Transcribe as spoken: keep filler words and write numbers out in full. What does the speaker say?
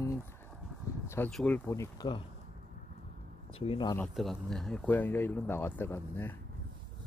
자죽을 보니까 저기는 안 왔다 갔네. 고양이가 일로 나왔다 갔네.